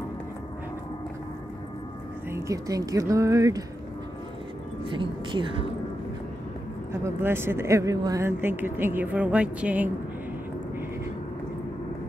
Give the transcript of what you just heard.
Thank you, thank you, Lord. Thank you. Have a blessed everyone. Thank you, thank you for watching.